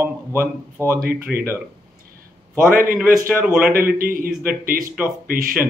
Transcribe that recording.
One for the trader. For an investor, volatility is the test of patience.